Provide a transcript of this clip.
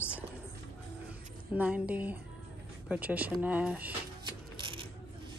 90, Patricia Nash.